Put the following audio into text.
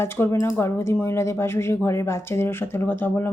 কাজ করবে না। গর্ভবতী মহিলাদের পাশাপাশি ঘরের বাচ্চাদেরও সতর্কতা অবলম্বন।